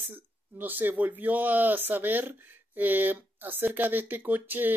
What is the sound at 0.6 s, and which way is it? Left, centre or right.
Speech, right.